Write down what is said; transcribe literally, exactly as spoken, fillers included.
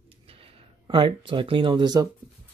All right, so I cleaned all this up.